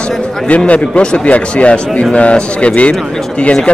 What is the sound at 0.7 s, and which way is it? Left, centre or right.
Speech, left.